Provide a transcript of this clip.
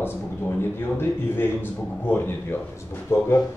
Zbog donje diode i V in zbog gornje diode. Zbog toga.